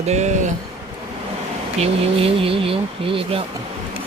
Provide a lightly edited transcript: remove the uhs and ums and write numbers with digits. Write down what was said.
เด้อ หิวหิวหิวหิวหิวหิวอีกแล้ว